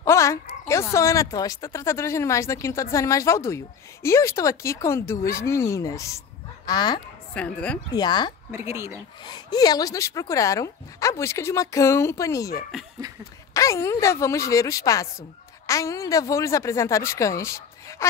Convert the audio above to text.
Olá, eu sou Ana Tosta, tratadora de animais na Quinta dos Animais Valduio. E eu estou aqui com duas meninas, a Sandra e a Margarida. E elas nos procuraram à busca de uma companhia. Ainda vamos ver o espaço, ainda vou lhes apresentar os cães.